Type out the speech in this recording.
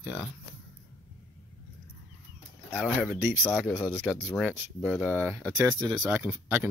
Yeah. I don't have a deep socket, so I just got this wrench, but I tested it so I can